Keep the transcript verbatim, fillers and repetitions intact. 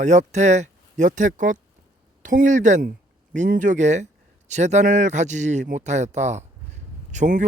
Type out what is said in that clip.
여태 여태껏 통일된 민족의 제단을 가지지 못하였다. 종교.